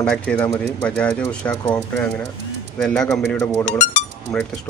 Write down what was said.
Contact ചെയ്താൽ മതി. Bajaj, Usha, Crompton, അങ്ങനെ ഇതെല്ലാ കമ്പനിയുടെ ബോർഡുകളും നമ്മുടെ അടുത്ത്.